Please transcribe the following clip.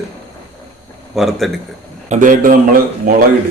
വറുത്തെടുക്കുക. ആദ്യമായിട്ട് നമ്മൾ മുളകിടുക.